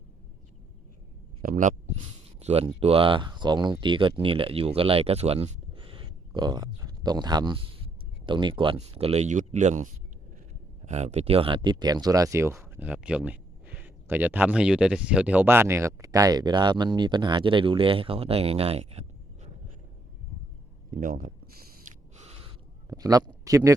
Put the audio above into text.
สำหรับ ส่วนตัวของลุงตีก็นี่แหละอยู่กับไร่กับสวน ก็ต้องทำ ตรงนี้ก่อนก็เลยหยุดเรื่อง ไปเที่ยวหาติดแผงโซลาร์เซลล์นะครับช่วงนี้ ก็จะทำให้อยู่แต่แถวแถวบ้านเนี่ยครับใกล้เวลามันมีปัญหาจะได้ดูแลให้เขาได้ง่ายๆครับ พี่น้องครับ สำหรับคลิปนี้